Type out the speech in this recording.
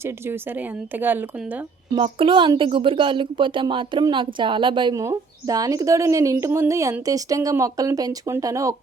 చెట్టు చూసారా ఎంతగా అల్లుకుందో. మొక్కలు అంత గుబురుగా అల్లుకుపోతే మాత్రం నాకు చాలా భయము. దానికి తోడు నేను ఇంటి ముందు ఎంత ఇష్టంగా మొక్కలను పెంచుకుంటానో.